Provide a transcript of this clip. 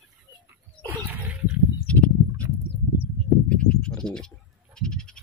పడుతుంది.